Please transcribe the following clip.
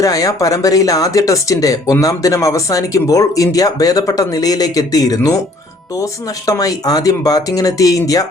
പരമ്പരയിലെ ആദ്യ ടെസ്റ്റിന്റെ ഒന്നാം ദിനം അവസാനിക്കുമ്പോൾ ഇന്ത്യ ഭേദപ്പെട്ട നിലയിലേക്ക് എത്തിയിരുന്നു. ടോസ് നഷ്ടമായി ആദ്യം ബാറ്റിംഗിനെത്തിയ ഇന്ത്യ